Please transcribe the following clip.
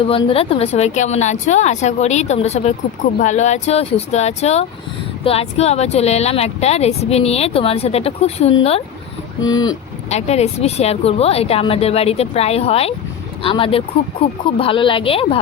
বন্ধুরা, তোমরা সবাই কেমন আছো? আশা করি তোমরা সবাই খুব খুব ভালো আছো, সুস্থ আছো। তো আজকেও আবার চলে এলাম একটা রেসিপি নিয়ে। তোমাদের সাথে একটা খুব সুন্দর একটা রেসিপি শেয়ার করব। এটা আমাদের বাড়িতে প্রায় হয়, আমাদের খুব খুব খুব ভালো লাগে।